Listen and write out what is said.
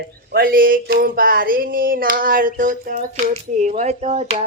ઓલી કુંભારીની નાર, તું તો સૂતી હોય તો.